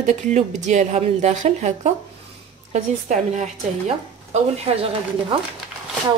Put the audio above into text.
داك اللب ديالها من الداخل هكا، غادي نستعملها حتى هي. أول حاجة غادي نديرها.